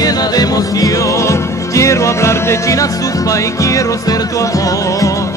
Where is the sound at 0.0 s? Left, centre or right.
Left.